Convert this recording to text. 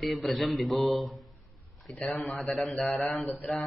व्रजं विभो। पितरं मातरं दारां पुत्रां।